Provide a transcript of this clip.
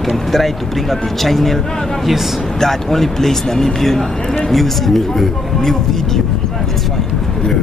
Can try to bring up a channel that only plays Namibian music, new video. It's fine.